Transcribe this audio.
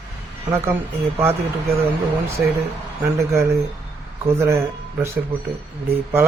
வணக்கம். நீங்கள் பார்த்துக்கிட்டு இருக்கிறது வந்து ஒன் சைடு நண்டுக்கால், குதிரை, ப்ரெஷர் போட்டு இப்படி பல.